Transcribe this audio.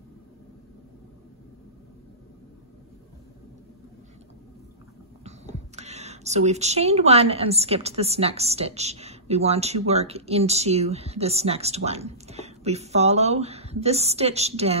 So we've chained one and skipped this next stitch. We want to work into this next one. We follow this stitch down.